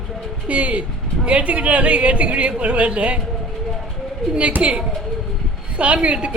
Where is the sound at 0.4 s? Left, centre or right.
Right.